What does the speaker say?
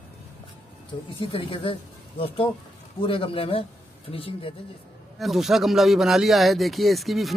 तो इसी तरीके से दोस्तों पूरे गमले में फिनिशिंग देते हैं। दूसरा गमला भी बना लिया है, देखिए इसकी भी।